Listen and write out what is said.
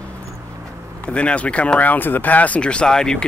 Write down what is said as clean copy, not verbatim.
And then as we come around to the passenger side, you can